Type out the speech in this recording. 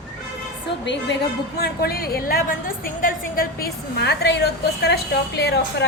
So ಬೇಗ ಬೇಗ book ಮಾಡ್ಕೊಳ್ಳಿ. ಎಲ್ಲ ಬಂದು single single piece ಮಾತ್ರ ಇರೋದಕ್ಕೋಸ್ಕರ stock clear offer.